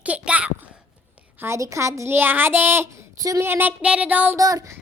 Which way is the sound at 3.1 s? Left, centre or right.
Right.